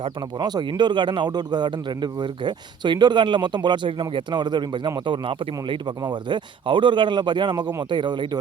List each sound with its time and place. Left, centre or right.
0.0 s a man's voice: right